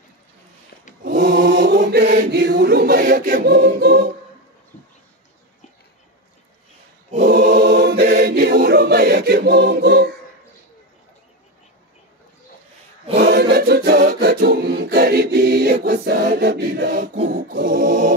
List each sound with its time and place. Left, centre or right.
1.0 s chant: right
2.3 s a capella: right
7.2 s choir: right
13.1 s a capella: right
17.2 s choir: right